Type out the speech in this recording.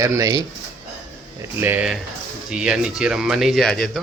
નહીં, એટલે જીયા નીચે રમવા નહીં જાય આજે તો.